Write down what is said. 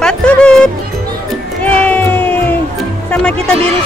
Patubut. Yeay. Sama kita biru.